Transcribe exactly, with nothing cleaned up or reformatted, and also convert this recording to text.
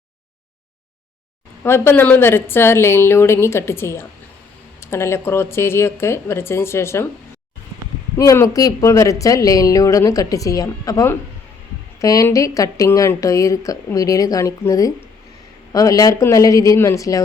അപ്പോൾ ഇപ്പം നമ്മൾ വരച്ച ലൈനിലൂടെ ഇനി കട്ട് ചെയ്യാം. കണ്ടല്ലേ, ക്രോച്ച് ഏരിയ ഒക്കെ വരച്ചതിന് ശേഷം ഇനി നമുക്ക് ഇപ്പോൾ വരച്ച ലൈനിലൂടെ ഒന്ന് കട്ട് ചെയ്യാം. അപ്പം പാൻറ് കട്ടിങ്ങാണ് കേട്ടോ ഈ ഒരു വീഡിയോയിൽ കാണിക്കുന്നത്. അപ്പോൾ എല്ലാവർക്കും നല്ല രീതിയിൽ മനസ്സിലാവും.